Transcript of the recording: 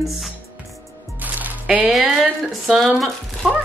And some